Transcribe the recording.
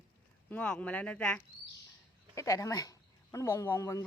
งอกมาแล้วนะจ๊ะ เอ๊ะแต่ทำไม มันวองวองแวง